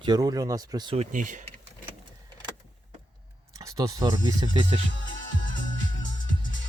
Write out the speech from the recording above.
Руль у нас присутній. 148 тисяч.